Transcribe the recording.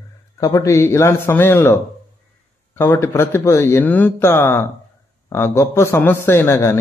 కాబట్టి ఇలాంటి సమయంలో కాబట్టి ఎంత గొప్ప సమస్య అయినా కానీ.